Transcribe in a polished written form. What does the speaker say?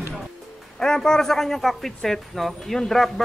Ayan, para sa kanyang cockpit set, no, yung drop bar.